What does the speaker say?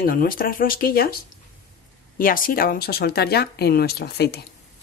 Nuestras rosquillas y así la vamos a soltar ya en nuestro aceite.